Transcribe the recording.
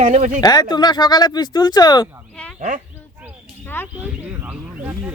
এই তোমরা সকালে পিস তুলছো? হ্যাঁ।